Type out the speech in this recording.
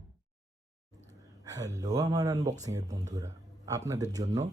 Hello আমার আনবক্সিংয়ের বন্ধুরা, আপনাদের জন্য।